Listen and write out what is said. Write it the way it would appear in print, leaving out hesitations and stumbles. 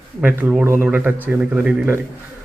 Metal board വന്ന് ഇവിടെ touch ചെയ്ത് നിൽക്കുന്ന രീതിയിലായിരിക്കും.